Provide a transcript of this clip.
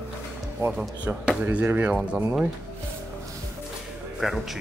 Вот он, все, зарезервирован за мной. Короче,